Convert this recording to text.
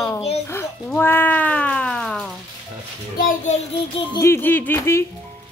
Wow. That's cute. D, D, D, D.